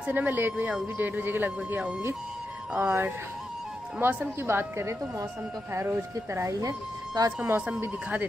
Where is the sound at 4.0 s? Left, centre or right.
Right.